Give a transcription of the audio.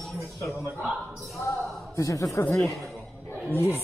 Tu się wszystko zmieni.